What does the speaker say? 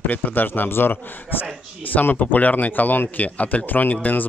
Предпродажный обзор самой популярной колонки от Eltronic.